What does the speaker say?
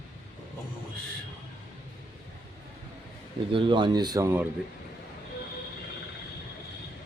ఎదురుగా ఆంజనేయ స్వామి వారిది.